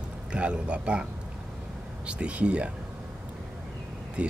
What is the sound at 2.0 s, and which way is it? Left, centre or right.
Speech, centre.